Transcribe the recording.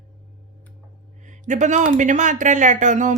ഇതിപ്പോൾ നോമ്പിന് മാത്രമല്ല കേട്ടോ,